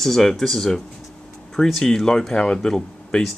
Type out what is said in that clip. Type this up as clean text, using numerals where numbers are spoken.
This is a pretty low-powered little beast.